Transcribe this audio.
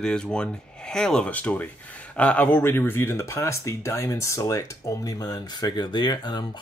It is one hell of a story. I've already reviewed in the past the Diamond Select Omni-Man figure there, and I'm